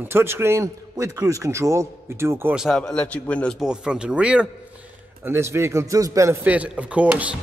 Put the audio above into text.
Touchscreen with cruise control. We do of course have electric windows both front and rear, and this vehicle does benefit of course